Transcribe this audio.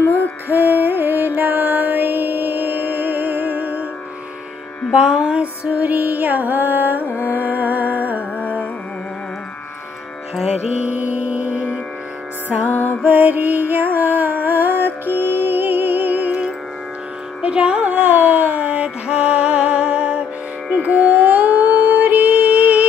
मुख लाए बांसुरिया हरि सांवरिया की राधा गोरी।